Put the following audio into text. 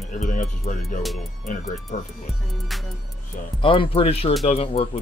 Everything else is ready to go. It'll integrate perfectly. So I'm pretty sure it doesn't work with